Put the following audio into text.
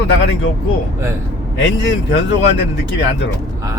나가는 게 없고 네. 엔진 변속가 안 되는 느낌이 안 들어.